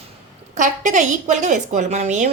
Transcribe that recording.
కరెక్ట్గా ఈక్వల్గా వేసుకోవాలి. మనం ఏం